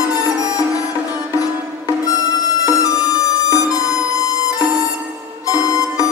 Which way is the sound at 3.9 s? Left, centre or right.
Centre.